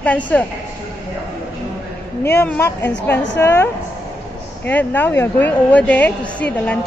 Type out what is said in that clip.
Spencer. Near Mark and Spencer. Okay, now we are going over there to see the lantern.